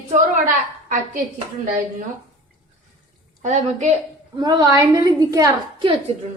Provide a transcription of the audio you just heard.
ചോറ് ഇവിടെ ആക്കി വെച്ചിട്ടുണ്ടായിരുന്നു. അത് നമുക്ക് നമ്മളെ വായന്റെ ഇതിക്ക് ഇറക്കി വെച്ചിട്ടുണ്ട്.